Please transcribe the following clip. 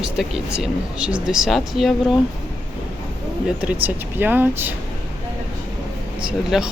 Ось такі ціни. 60 євро, є 35. Це для